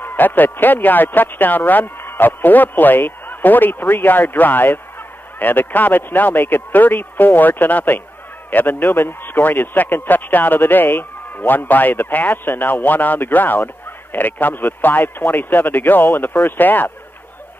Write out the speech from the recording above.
That's a 10-yard touchdown run, a 4-play, 43-yard drive, and the Comets now make it 34-0. Evan Newman scoring his second touchdown of the day, one by the pass and now one on the ground, and it comes with 5:27 to go in the first half.